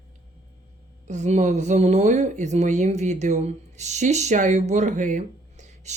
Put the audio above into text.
Зо мною і з моїм відео. Щищаю борги.